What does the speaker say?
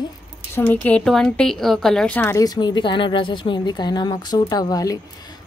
So మీకు ఎటువంటి colour saris మీదికైనా, dresses మీదికైనా మాకు సూట్ అవ్వాలి.